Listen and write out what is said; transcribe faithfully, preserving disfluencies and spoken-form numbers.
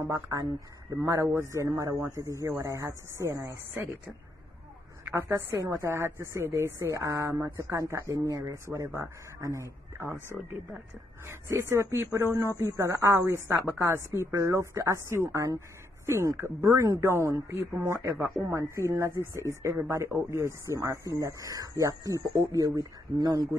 Back, and the mother was there, and the mother wanted to hear what I had to say, and I said it. After saying what I had to say, they say um to contact the nearest whatever, and I also did that. See, see what people don't know, people are always stop because people love to assume and think, bring down people more ever. Woman feeling as if is everybody out there is the same, or feeling that we have people out there with none good.